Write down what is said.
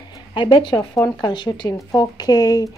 I bet your phone can shoot in 4K.